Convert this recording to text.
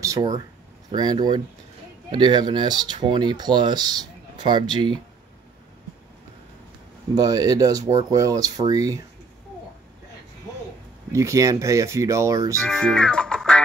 Store for Android. I do have an S20 Plus 5G, but it does work well. It's free. You can pay a few dollars if you're